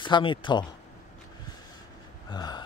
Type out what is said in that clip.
4m.